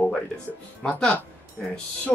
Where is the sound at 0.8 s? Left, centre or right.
Centre.